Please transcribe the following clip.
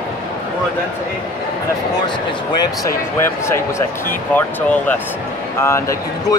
More identity, and of course his website. His website was a key part to all this. And you can go